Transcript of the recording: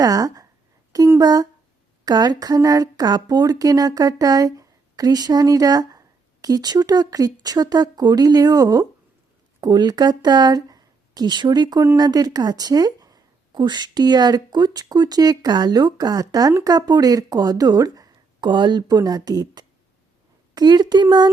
কিংবা কারখানার কাপড় কেনাকাটায় কৃষানীরা কিছুটা কৃচ্ছতা করিলেও কলকাতার কিশোরী কন্যাদের কাছে কুষ্টিয়ার কুচকুচে কালো কাতান কাপড়ের কদর কল্পনাতীত। কীর্তিমান।